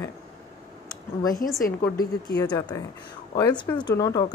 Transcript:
है, वहीं से इनको डिग किया जाता है। Oil spills do not occur.